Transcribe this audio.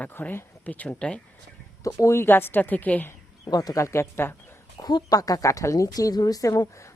রান্নাঘরে পেছনটায়। তো ওই গাছটা থেকে গতকালকে একটা খুব পাকা কাঁঠাল নিচেই ধরেছে এবং